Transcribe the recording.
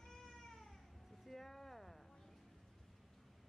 지수야.